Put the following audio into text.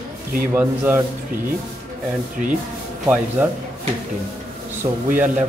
3 ones are 3 and 3 fives are 15. So we are left